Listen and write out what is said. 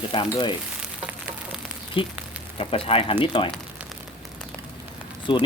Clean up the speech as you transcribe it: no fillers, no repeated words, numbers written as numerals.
จะตามด้วย พริกกับกระชายหั่นนิดหน่อย สูตร